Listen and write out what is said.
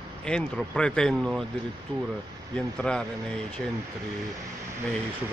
Entro, pretendono addirittura di entrare nei centri, nei